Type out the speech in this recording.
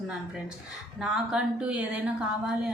Friends. నాకంటూ ఏదైనా కావాలి.